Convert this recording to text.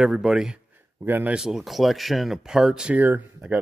Everybody, we got a nice little collection of parts here. I got